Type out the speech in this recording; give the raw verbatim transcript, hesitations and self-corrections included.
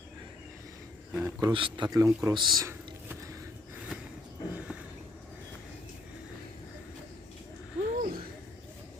Ah, cross, tatlong cross.